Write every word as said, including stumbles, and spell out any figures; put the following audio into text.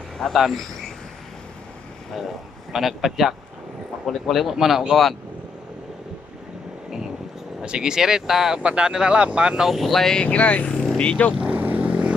Atan. Uh, managpadyak. Makulit-kulit mo mana ugawan. Hmm. Sige sirit ta padaan nila lang paano lay kinay video.